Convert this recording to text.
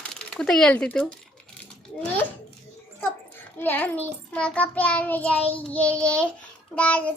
कुठे गेलती तू? आम्ही कपडे आणायला गेले. दादा.